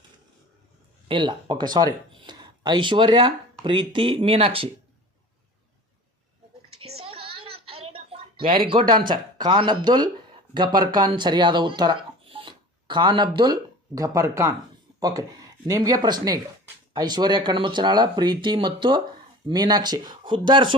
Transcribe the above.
ಇಲ್ಲ, okay, sorry. Aishwarya, Preethi, Meenakshi. Very good answer. Khan Abdul Ghaffar Khan ಸರಿಯಾದ ಉತ್ತರ. Khan Abdul Ghaffar Khan. Okay, ನಿಮಗೆ ಪ್ರಶ್ನೆ ಈಗ. ಐಶ್ವರ್ಯ ಕಣ್ಮುಚ್ಚನಾಳ, ಪ್ರೀತಿ ಮತ್ತು ಮೀನಾಕ್ಷಿ. ಹುದ್ದಾರ್.